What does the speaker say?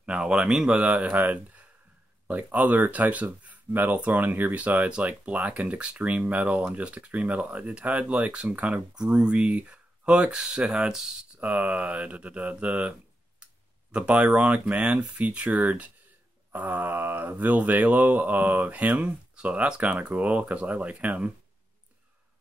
Now, what I mean by that, it had like other types of metal thrown in here besides like blackened extreme metal and just extreme metal. It had like some kind of groovy hooks. It had the Byronic Man featured Ville Valo of Him, so that's kind of cool because I like him.